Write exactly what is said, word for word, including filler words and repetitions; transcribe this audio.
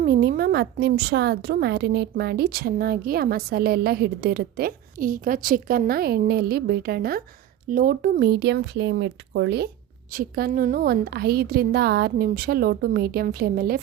Minimum ಹತ್ತು ನಿಮಿಷ ಆದರೂ ಮ್ಯಾರಿನೇಟ್ ಮಾಡಿ, ಚೆನ್ನಾಗಿ ಆ ಮಸಾಲೆ ಎಲ್ಲ ಹಿಡ್ದಿರುತ್ತೆ. ಈಗ ಚಿಕನ್ನ ಎಣ್ಣೆಯಲ್ಲಿ ಬಿಡೋಣ. Low to medium flame ಇಟ್ಕೊಳ್ಳಿ. ಚಿಕನ್ನೂ ಒಂದು ಐದರಿಂದ ಆರು ನಿಮಿಷ low to medium ಫ್ಲೇಮಲ್ಲೇ.